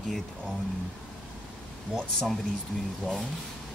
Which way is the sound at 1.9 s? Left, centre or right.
Right.